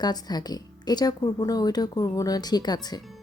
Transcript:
কাজ থাকে, এটা করব না ওইটা করব না, ঠিক আছে।